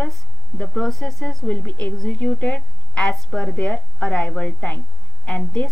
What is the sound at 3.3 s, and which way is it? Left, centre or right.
Speech, left.